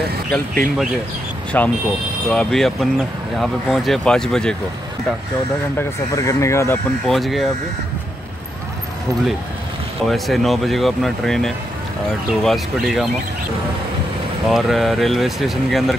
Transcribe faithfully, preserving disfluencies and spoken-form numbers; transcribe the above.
कल तीन बजे शाम को, तो अभी अपन यहाँ पे पहुँचे पाँच बजे को। चौदह घंटा का सफ़र करने के बाद अपन पहुँच गए अभी हुबली। और वैसे नौ बजे को अपना ट्रेन है to Vasco D gamma. और रेलवे स्टेशन के अंदर।